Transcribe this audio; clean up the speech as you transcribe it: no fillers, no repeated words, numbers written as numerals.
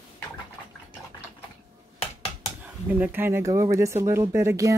I'm going to kind of go over this a little bit again.